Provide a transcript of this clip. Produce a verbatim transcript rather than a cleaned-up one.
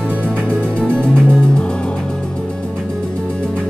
(no speech)